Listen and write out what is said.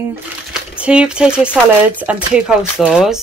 Two potato salads and two coleslaws.